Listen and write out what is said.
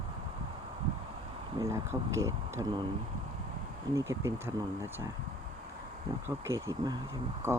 เวลาเข้าเกตถนน อันนี้ก็เป็นถนนนะจ๊ะ เราเข้าเกตหิมะจะมากอ